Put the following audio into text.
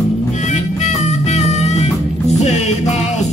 Same old.